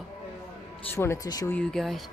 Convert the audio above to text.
Just wanted to show you guys.